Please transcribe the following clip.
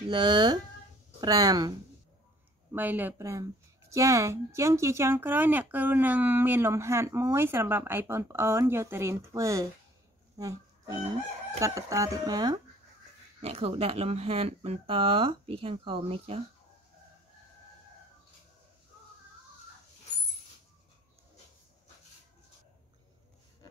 លើ5 3លើ5ចា។ អញ្ចឹងជាចុងក្រោយអ្នកគ្រូនឹងមានលំហាត់មួយសម្រាប់ឲ្យបងប្អូនយកទៅរៀនធ្វើណា។ ចឹងកាត់បន្តតិចមក អ្នកគ្រូដាក់លំហាត់បន្តពីខាងក្រោមនេះចុះ។